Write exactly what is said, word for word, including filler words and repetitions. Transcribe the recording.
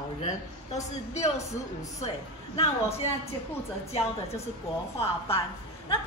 人都是六十五岁。那我现在就负责教的就是国画班。那。